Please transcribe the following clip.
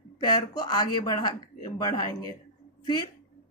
पैर को आगे बढ़ाएंगे। फिर।